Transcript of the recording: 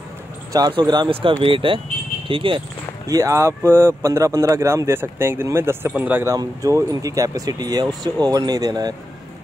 400 ग्राम इसका वेट है, ठीक है। ये आप 15-15 ग्राम दे सकते हैं एक दिन में, 10 से 15 ग्राम जो इनकी कैपेसिटी है, उससे ओवर नहीं देना है।